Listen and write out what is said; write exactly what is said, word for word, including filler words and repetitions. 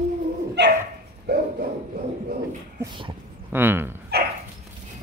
うん。